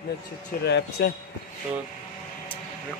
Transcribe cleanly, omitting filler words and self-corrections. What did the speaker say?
इतने अच्छे अच्छे रैप्स हैं। तो।